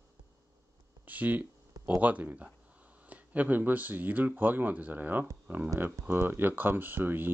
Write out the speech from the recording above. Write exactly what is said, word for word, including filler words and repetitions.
지오가 됩니다. F inverse 이를 구하기만 되잖아요. 그러면 F 역함수 이.